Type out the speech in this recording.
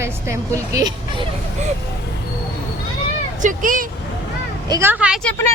టెంపుల్కి. చుక్కి, ఇగో హాయ్ చెప్పిన.